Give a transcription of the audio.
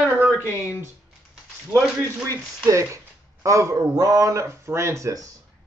Hurricanes Luxury Suite stick of Ron Francis.